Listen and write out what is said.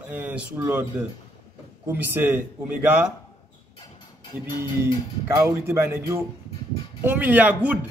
Sou lòd komisè Omega, epi Karoli te bay nèg yo 1 milya goud.